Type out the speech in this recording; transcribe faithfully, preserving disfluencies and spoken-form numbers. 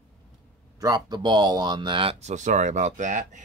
Dropped the ball on that, so sorry about that.